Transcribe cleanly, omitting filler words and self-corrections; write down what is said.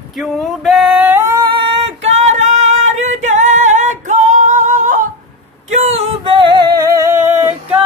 क्यों बेकरार देखो, क्यों।